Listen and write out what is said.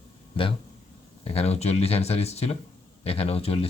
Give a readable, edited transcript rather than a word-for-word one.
দেখো, এখানেও 40 অ্যান্সার এসেছিলো, এখানেও 40।